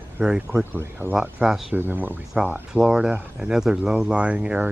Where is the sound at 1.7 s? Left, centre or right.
Right.